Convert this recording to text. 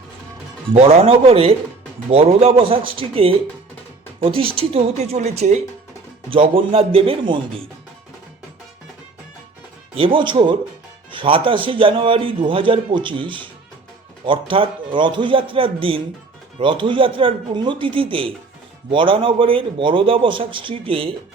বরানগরের বরদা বসাক স্ট্রিটে প্রতিষ্ঠিত হতে চলেছে জগন্নাথ দেবের মন্দির। এবছর 27শে জানুয়ারি 2025, অর্থাৎ রথযাত্রার দিন, রথযাত্রার পুণ্যতিথিতে বরানগরের বরদা বসাক স্ট্রিটে।